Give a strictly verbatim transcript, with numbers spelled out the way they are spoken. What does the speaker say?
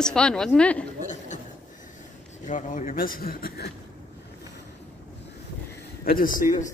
Was fun, wasn't it? You don't know what you're missing. I just see this.